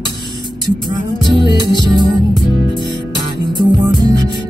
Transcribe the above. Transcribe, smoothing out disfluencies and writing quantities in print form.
Too proud to let it show. I ain't the one.